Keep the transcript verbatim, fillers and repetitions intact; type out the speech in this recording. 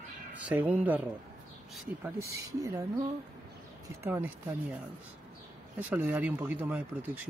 Segundo error. Sí, pareciera, ¿no? Que estaban estañados. Eso le daría un poquito más de protección.